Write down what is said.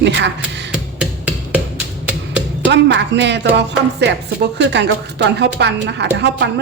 นี่ค่ะ ลำบากแน่แต่ว่าความแซ่บสิบ่คือกันกับตอนเฮาปั่นนะคะ ถ้าเฮาปั่น